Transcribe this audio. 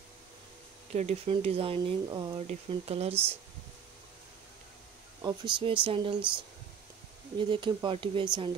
के different designing और different colours. Office wear sandals, ये देखें party wear sandal.